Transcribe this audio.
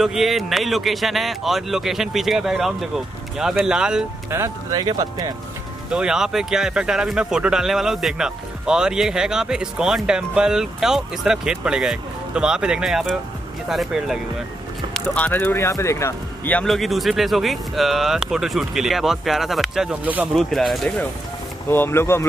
लोग ये नई लोकेशन है और लोकेशन पीछे का बैकग्राउंड देखो, यहाँ पे लाल है ना तरह के पत्ते हैं, तो यहाँ पे क्या इफेक्ट आ रहा है अभी मैं फोटो डालने वाला हूँ, देखना। और ये है कहाँ पे, इस्कॉन टेम्पल क्या हो, इस तरफ खेत पड़ेगा एक, तो वहाँ पे देखना, यहाँ पे ये सारे पेड़ लगे हुए हैं, तो आना जरूर यहाँ पे देखना। ये हम लोग की दूसरी प्लेस होगी फोटो शूट के लिए। बहुत प्यारा सा बच्चा जो हम लोग को अमरूद खिला रहा है, देख रहे हो, तो हम लोग को अमरूद।